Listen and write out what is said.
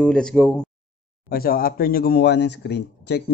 Let's go. Okay, so after nyo gumawa ng screen, check.